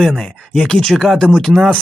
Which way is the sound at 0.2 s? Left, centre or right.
Centre.